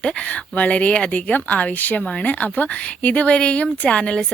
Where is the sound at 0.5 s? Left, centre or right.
Left.